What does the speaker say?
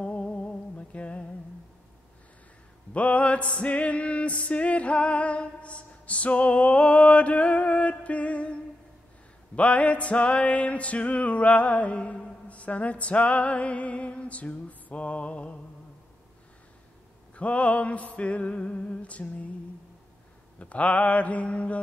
Home again. But since it has so ordered been by a time to rise and a time to fall, come fill to me the parting.